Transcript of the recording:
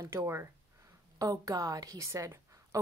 Door. "Oh God," he said.